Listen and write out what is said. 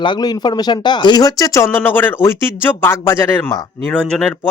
লাগলো ইনফরমেশনটা? এই হচ্ছে চন্দননগরের ঐতিহ্য বাগবাজারের মা। নিরঞ্জনের পর।